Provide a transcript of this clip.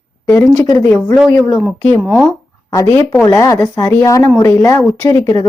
தெரிஞ்சுக்கிறது எவ்வளோ எவ்வளோ முக்கியமோ அதே போல அதை சரியான முறையில உச்சரிக்கிறதும்.